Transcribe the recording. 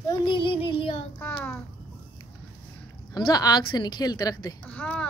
नीली नीली आग। हाँ। हमजा आग से नहीं खेलते, रख दे। हाँ।